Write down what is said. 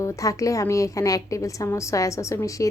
থাকলে আমি এখানে 1 টেবিল চামচ সয়া সসও মিশিয়ে।